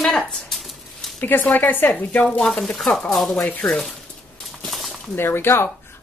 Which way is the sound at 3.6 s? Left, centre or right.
Centre.